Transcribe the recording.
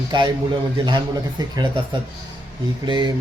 काय मुलं म्हणजे लहान मुलं कसे खेळत असतात इकडे.